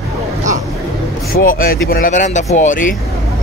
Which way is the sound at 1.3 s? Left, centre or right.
Left.